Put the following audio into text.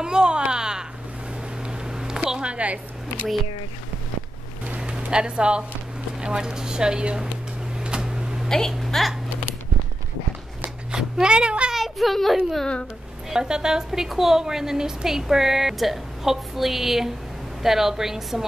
More. Cool, huh, guys? Weird. That is all I wanted to show you. Hey, ah. Run away from my mom. I thought that was pretty cool. We're in the newspaper. Hopefully that'll bring some more.